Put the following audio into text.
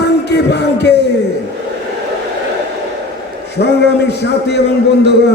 পাঙ্কি পাঙ্কি। সংগ্রামী সাথী এবং বন্ধুগণ।